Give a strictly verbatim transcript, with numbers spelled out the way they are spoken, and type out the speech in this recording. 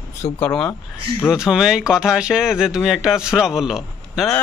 চুপ করো মা। প্রথমেই কথা আসে যে তুমি একটা সূরা বললো, না না।